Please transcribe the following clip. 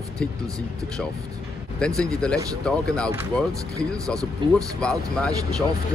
Auf die Titelseite geschafft. Dann sind in den letzten Tagen auch die WorldSkills, also die Berufsweltmeisterschaften.